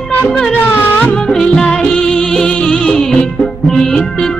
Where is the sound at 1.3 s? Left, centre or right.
Centre.